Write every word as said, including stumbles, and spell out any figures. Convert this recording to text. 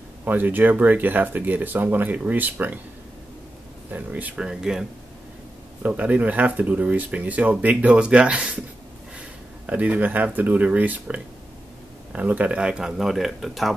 Once you jailbreak, you have to get it. So I'm gonna hit respring and respring again. Look, I didn't even have to do the respring. You see how big those guys? I didn't even have to do the respring. And look at the icons. Now that the top.